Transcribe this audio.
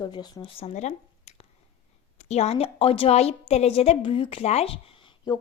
Görüyorsunuz sanırım. Yani acayip derecede büyükler. Yok.